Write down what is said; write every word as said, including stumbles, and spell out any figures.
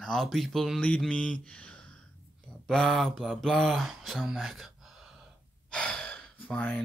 How people lead me, blah, blah, blah, blah. So I'm like, fine.